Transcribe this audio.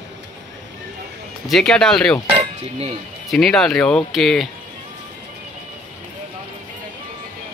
ये क्या डाल रहे हो? चीनी। चीनी डाल रहे हो, ओके।